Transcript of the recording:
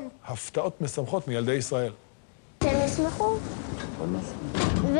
הפתעות משמחות מילדי ישראל. שהם ישמחו.